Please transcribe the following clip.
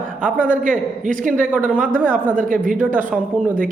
আপনাদেরকে স্ক্রিন রেকর্ডের মাধ্যমে আপনাদেরকে ভিডিওটা সম্পূর্ণ দেখি।